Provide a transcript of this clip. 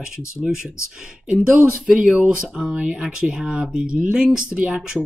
Solutions. In those videos, I actually have the links to the actual